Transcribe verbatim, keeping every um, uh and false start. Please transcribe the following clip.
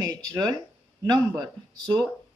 Natural number. So.